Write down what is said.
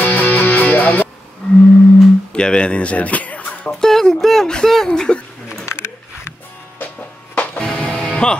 You have anything to say to the camera? Huh.